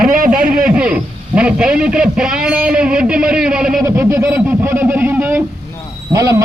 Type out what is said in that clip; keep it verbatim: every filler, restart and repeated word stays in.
మరలా దాడి చేసి మన సైనికుల ప్రాణాలు ఒడ్డి మరీ వాళ్ళ మీద ప్రతీకారం తీసుకోవడం జరిగింది. మళ్ళా.